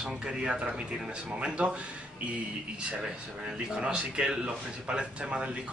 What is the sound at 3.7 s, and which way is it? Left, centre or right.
Speech, centre.